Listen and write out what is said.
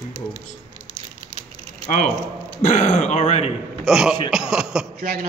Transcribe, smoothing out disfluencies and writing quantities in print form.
Oh, already. Shit. Dragon.